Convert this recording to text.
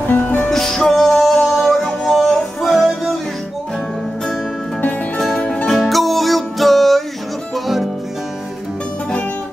Chora, ó velha Lisboa, que o rio Tejo reparte.